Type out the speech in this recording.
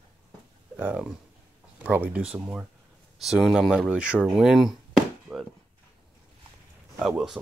Probably do some more soon. I'm not really sure when, but I will some.